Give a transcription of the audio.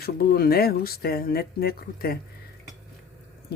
Щоб було не густе, не круте.